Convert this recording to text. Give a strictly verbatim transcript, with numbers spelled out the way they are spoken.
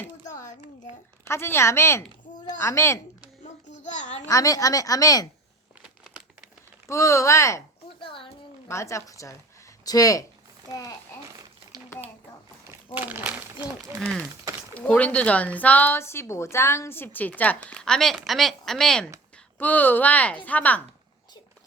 구도 아닌데. 하진이 아멘. 구도 아멘. 뭐 구도 아닌데. 아멘, 아멘, 아멘. 부활. 구도 아닌데. 맞아, 구절. 죄. 네. 근데 뭐 음. 고린도전서 십오 장 십칠 절. 아멘, 아멘, 아멘. 부활, 사망.